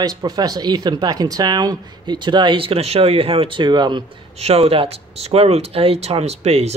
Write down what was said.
It's Professor Ethan back in town. Today he's going to show you how to show that square root a times b is